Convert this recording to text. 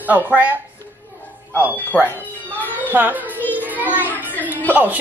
Oh, crabs? Oh, crabs. Huh? Oh, she.